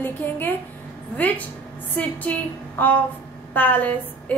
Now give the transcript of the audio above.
लिखेंगे which city of palace.